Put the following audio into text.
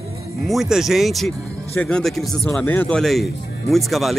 Muita gente chegando aqui no estacionamento, olha aí, muitos cavaleiros.